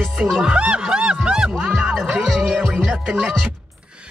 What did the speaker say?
You. Nobody's missing you, not a visionary, nothing that you.